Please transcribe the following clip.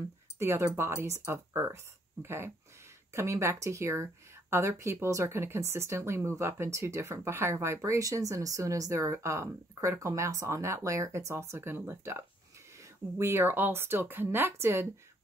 the other bodies of Earth, okay? Coming back to here, other peoples are going to consistently move up into different higher vibrations, and as soon as they're critical mass on that layer, it's also going to lift up. We are all still connected.